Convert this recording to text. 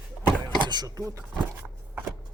Дивимося, що тут.